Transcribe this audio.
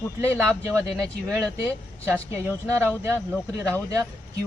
कुठलेही लाभ जेव्हा देण्याची वेळ येते, शासकीय योजना राहू द्या, नोकरी राहू द्या.